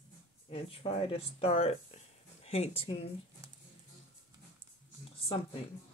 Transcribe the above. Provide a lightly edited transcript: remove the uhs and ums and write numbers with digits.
and try to start painting something.